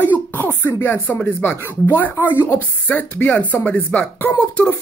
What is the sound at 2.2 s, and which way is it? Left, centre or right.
Speech, left.